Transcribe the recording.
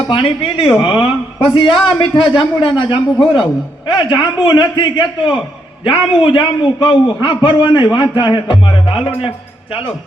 પાણી પી લ્યો. હા. પછી આ મીઠા જાંબુડાના જાંબુ ખવડાવું. એ જાંબુ નથી કેતો, જાંબુ જાંબુ કહું. હા, ભરવાના વાંધા હે તમારે તો. હાલો ને. ચાલો.